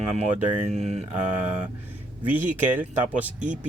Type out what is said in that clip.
Modern vehicle. Tapos EP.